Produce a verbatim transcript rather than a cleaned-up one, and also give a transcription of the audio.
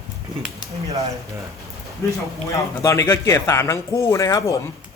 ไม่มีอะไร เรื่องเฉาก๊วย ตอนนี้ก็เกรดสามทั้งคู่นะครับผม